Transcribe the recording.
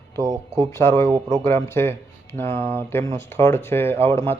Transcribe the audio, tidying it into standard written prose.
તો ખૂબ સારો એવો પ્રોગ્રામ છે. તેમનું સ્થળ છે આવડ.